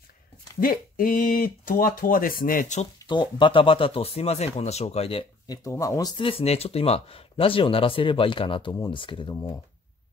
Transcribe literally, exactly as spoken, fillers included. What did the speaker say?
で、えーと、あとはですね、ちょっとバタバタとすいません、こんな紹介で。えっと、まあ、音質ですね。ちょっと今、ラジオ鳴らせればいいかなと思うんですけれども。